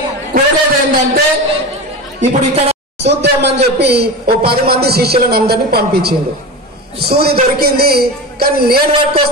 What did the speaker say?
కోరేది ఏంటంటే ఇప్పుడు ఇక్కడ చూద్దామని చెప్పి ఓ 10 మంది శిష్యులను అందరినీ పంపించిండు. సూది దొరికింది, కానీ నేను పట్టుకొస్తా.